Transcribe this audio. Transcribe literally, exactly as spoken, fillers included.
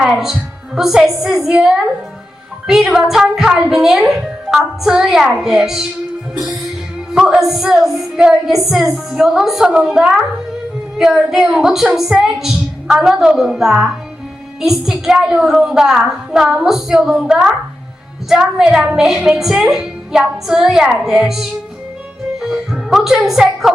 Bu sessiz yığın bir vatan kalbinin attığı yerdir. Bu ıssız, gölgesiz yolun sonunda gördüğüm bu tümsek Anadolu'nda, İstiklal uğrunda, namus yolunda can veren Mehmet'in yattığı yerdir. Bu tümsek.